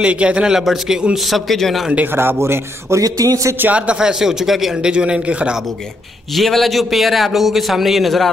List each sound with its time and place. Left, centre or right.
0.0 s a man's voice: right
0.6 s a man's voice: centre
2.0 s a man's voice: right
3.7 s a man's voice: right
6.3 s a man's voice: centre